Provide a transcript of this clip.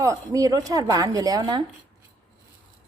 มีรสชาติหวานอยู่แล้วนะ